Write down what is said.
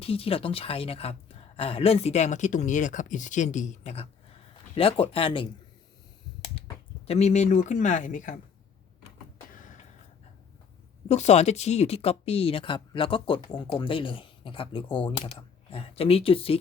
ที่ที่เราต้องใช้นะครับเลื่อนสีแดงมาที่ตรงนี้เลยครับ Essential D นะครับ แล้วกด R1 จะมีเมนูขึ้นมาเห็นไหมครับ ลูกศรจะชี้อยู่ที่ Copy นะครับ เราก็กดวงกลมได้เลยนะครับ หรือ O นี่นะครับจะมีจุดสี